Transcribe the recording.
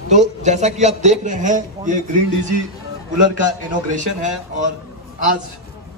तो जैसा कि आप देख रहे हैं, ये green DG cooler का इनॉग्रेशन है और आज।